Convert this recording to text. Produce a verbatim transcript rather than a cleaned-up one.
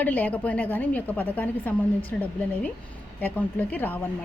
లేకపోయినా కానీ మీ యొక్క పథకానికి సంబంధించిన డబ్బులు అనేవి అకౌంట్లోకి రావన్నమాట.